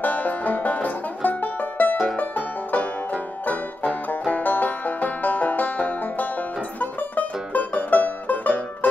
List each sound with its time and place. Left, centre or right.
0.0 s music: left
2.1 s banjo: left
7.5 s music: left